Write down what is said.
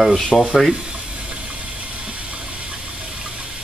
Thiosulfate.